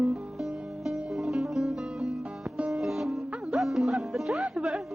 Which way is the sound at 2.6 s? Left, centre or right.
Right.